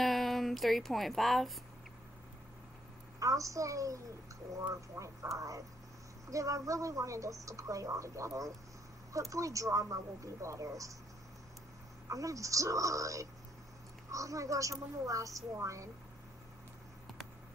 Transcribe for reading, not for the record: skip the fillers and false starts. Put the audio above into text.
3.5. I'll say 4.5. Because I really wanted us to play all together. Hopefully drama will be better. I'm gonna die. Oh my gosh, I'm on the last one.